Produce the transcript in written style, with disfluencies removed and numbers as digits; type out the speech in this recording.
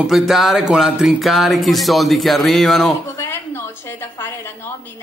Completare con altri incarichi, soldi che arrivano. Il governo c'è da fare la nomina.